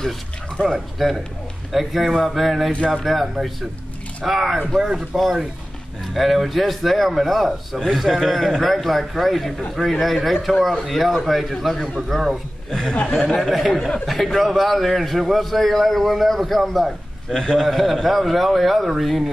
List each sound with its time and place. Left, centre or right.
0.7 s a man's voice: centre
12.1 s a man's voice: centre
13.4 s a man's voice: centre
13.7 s a man's voice: centre
14.0 s a man's voice: centre
17.3 s a man's voice: centre
17.6 s a man's voice: centre